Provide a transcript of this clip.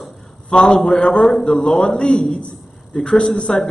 Follow wherever the Lord leads. The Christian disciple.